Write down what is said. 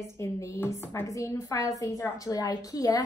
In these magazine files, these are actually IKEA.